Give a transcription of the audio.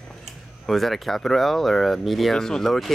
Was that a capital L or a medium, lowercase?